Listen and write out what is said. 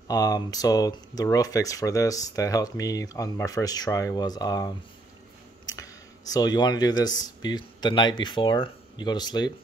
So the real fix for this that helped me on my first try was, so you want to do this the night before you go to sleep.